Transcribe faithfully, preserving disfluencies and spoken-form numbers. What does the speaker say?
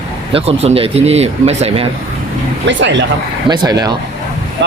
แล้วคนส่วนใหญ่ที่นี่ไม่ใส่แมส ไม่ใส่แล้วครับ ไม่ใส่แล้ว